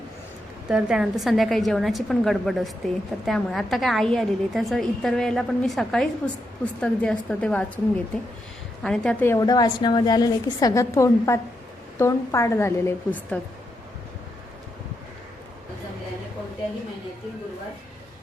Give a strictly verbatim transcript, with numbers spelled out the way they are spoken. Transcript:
तर त्यानंतर संध्याकाळी जेवणाची पण गडबड असते. तर त्यामुळे आता काय आई आलेली आहे, त्याचं इतर वेळेला पण मी सकाळीच पुस पुस्तक जे असतं ते वाचून घेते. आणि ते आता एवढं वाचनामध्ये आलेलं आहे की सगळं तोंडपाठ तोंडपाठ झालेलं आहे पुस्तक. जमल्याने कोणत्याही महिन्यातील गुरुवार.